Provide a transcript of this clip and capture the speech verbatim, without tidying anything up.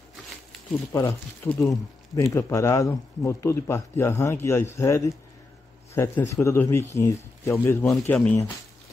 Tudo para tudo bem preparado. Motor de partida arranque a S R E D setecentos e cinquenta dois mil e quinze, que é o mesmo ano que a minha.